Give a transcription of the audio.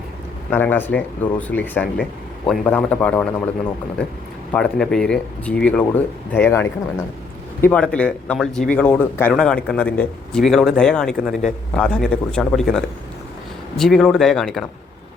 നാലാം ക്ലാസ്സിലെ ദുറൂസുൽ ഇഹ്സാനിലെ ഒൻപതാമത്തെ പാഠമാണ് നമ്മളിന്ന് നോക്കുന്നത്. പാഠത്തിന്റെ പേര് ജീവികളോട് ദയ കാണിക്കണമെന്നാണ്. ഈ പാഠത്തിൽ നമ്മൾ ജീവികളോട് കരുണ കാണിക്കുന്നതിന്റെ, ജീവികളോട് ദയ കാണിക്കുന്നതിന്റെ പ്രാധാന്യത്തെക്കുറിച്ചാണ് പഠിക്കുന്നത്. ജീവികളോട് ദയ കാണിക്കണം.